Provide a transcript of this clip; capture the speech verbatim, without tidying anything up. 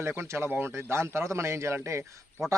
లేకుండా చాలా బాగుంటుంది. దాని తర్వాత మనం ఏం చేయాలంటే పొటా.